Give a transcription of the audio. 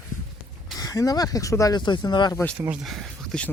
І наверх, якщо далі стоїти наверх, бачите, можна фактично.